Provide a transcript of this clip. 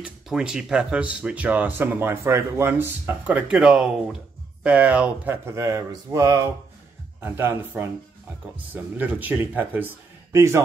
Pointy peppers, which are some of my favourite ones. I've got a good old bell pepper there as well. And down the front, I've got some little chili peppers. These